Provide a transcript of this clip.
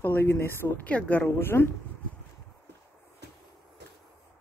Половиной сотки, огорожен.